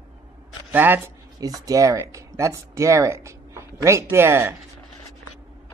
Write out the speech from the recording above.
That is Derek. That's Derek. Right there.